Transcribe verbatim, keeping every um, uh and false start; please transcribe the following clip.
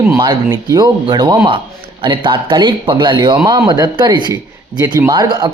માર્ગ નીતિઓ ઘડવામાં અને તાત્કાલિક પગલાં લેવામાં મદદ કરે છે, જેથી માર્ગ.